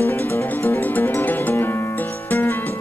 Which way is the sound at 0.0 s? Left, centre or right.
Left.